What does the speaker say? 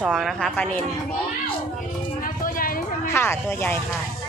2นะคะปลานิล ตัวใหญ่นี่ใช่ไหม ค่ะตัวใหญ่ค่ะ